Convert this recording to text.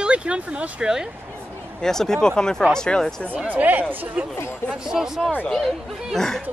Really come from Australia? Yeah, some people are coming from Australia too. I'm so sorry.